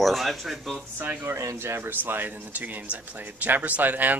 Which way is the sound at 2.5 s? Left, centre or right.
Right.